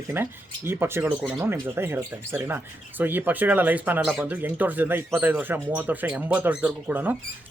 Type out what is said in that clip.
ಈ ಪಕ್ಷಿಗಳು ಕೂಡ ನಿಮ್ಮ ಜೊತೆ ಇರುತ್ತೆ, ಸರಿನಾ? ಸೊ ಈ ಪಕ್ಷಿಗಳ ಲೈಫ್ ಸ್ಪ್ಯಾನ್ ಎಲ್ಲ ಬಂದು 8 ವರ್ಷದಿಂದ 25 ವರ್ಷ, 30 ವರ್ಷ, 80 ವರ್ಷದವರೆಗೂ ಕೂಡ.